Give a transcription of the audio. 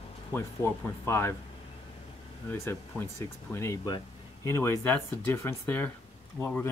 0.4, 0.5. It looks like 0.6, 0.8. But anyways, that's the difference there. What we're going